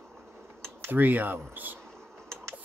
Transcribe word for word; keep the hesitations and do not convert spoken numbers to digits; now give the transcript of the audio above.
Three hours.